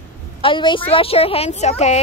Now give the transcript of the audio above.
Always wash your hands, okay?